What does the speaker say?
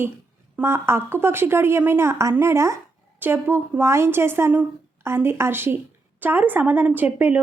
మా అక్కుపక్షిగాడు ఏమైనా అన్నాడా? చెప్పు, వాయించేస్తాను అంది అర్షి. చారు సమాధానం చెప్పేలో.